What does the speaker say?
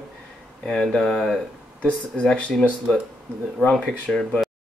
And this is actually the wrong picture, but.